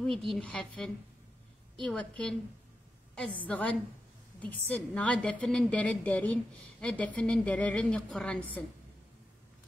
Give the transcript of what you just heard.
Wid yenḥafen i wakken ad zedɣen deg-sen, neɣ ad afen anda ara ddarin, ad afen anda ara rren iqerra-nsen.